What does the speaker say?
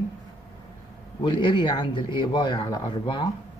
وال area عند ال A pi على 4.